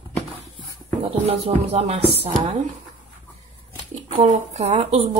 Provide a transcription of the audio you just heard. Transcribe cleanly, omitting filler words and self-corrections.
Agora nós vamos amassar e colocar os